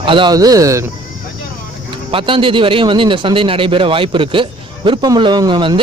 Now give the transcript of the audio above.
அதாவது 10ஆம் தேதி வரையும் வந்து இந்த சந்தை நடைபெற வாய்ப்பு இருக்குது. விருப்பம் உள்ளவங்க வந்து